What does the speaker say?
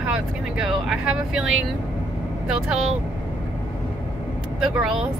How it's gonna go. I have a feeling they'll tell the girls.